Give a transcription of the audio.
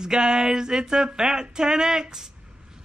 Guys, it's a fat 10X.